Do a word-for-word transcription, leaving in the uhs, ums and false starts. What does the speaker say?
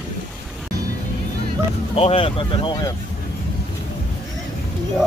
Hold hands. I said hold hands.